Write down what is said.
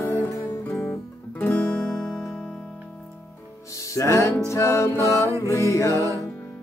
Santa Maria.